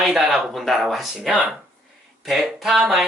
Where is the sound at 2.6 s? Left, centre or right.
Centre.